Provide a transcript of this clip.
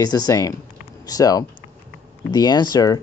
The same. So the answer.